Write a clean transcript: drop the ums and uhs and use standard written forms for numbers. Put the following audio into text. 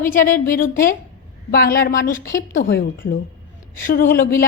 অবিচারের বিরুদ্ধে বাংলার মানুষ ক্ষিপ্ত হয়ে উঠল। শুরু হলো।